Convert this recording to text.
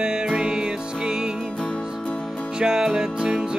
Various schemes, charlatans.